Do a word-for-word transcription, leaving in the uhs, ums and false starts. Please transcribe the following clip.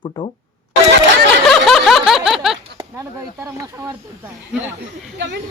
ಬಿಟ್ಟು. ನನಗೆ ಈ ಥರ ಮೋಸ ಮಾಡ್ತಿರ್ತ.